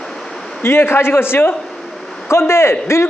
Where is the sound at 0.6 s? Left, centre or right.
Left.